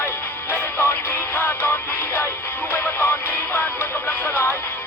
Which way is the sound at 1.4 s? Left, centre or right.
Left.